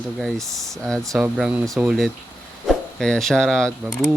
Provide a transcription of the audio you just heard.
To guys at sobrang sulit. Kaya shoutout, babu.